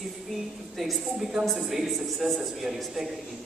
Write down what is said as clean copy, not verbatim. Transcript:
If the expo becomes a great success as we are expecting it.